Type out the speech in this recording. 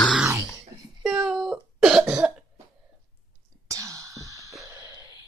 You.